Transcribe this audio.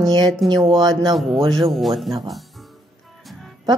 Нет ни у одного животного.